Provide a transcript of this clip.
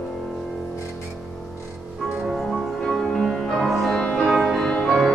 (no speech)